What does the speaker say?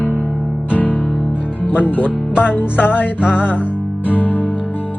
มันบดบังสายตา